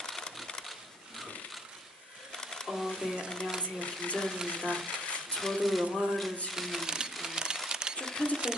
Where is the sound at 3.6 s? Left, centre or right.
Left.